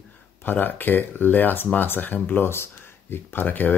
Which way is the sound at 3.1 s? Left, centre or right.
Left.